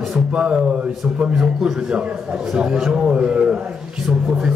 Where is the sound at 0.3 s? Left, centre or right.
Centre.